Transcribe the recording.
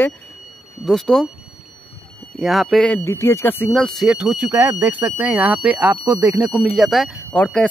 दोस्तों यहाँ पे DTH का सिग्नल सेट हो चुका है, देख सकते हैं यहाँ पे आपको देखने को मिल जाता है। और कैसे।